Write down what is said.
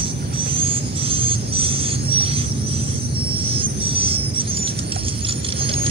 (no speech)